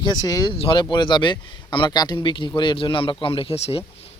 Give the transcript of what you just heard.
রেখেছি, ঝরে পড়ে যাবে, আমরা কাটিং বিক্রি করে এর জন্য আমরা কম রেখেছি।